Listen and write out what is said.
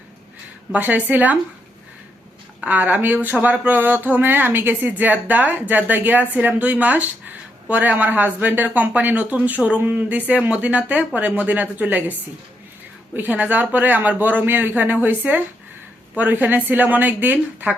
বাসায় ছিলাম। আর আমি সবার প্রথমে আমি গেছি জেদ্দা। জেদ্দা গিয়া ছিলাম 2 মাস। পরে আমার হাজব্যান্ডের কোম্পানি নতুন শোরুম দিছে মদিনাতে, পরে মদিনাতে চলে গেছি। ওইখানে যাওয়ার পরে আমার বড় মেয়ে ওইখানে হয়েছে, পরে ওইখানে ছিলাম অনেক দিন।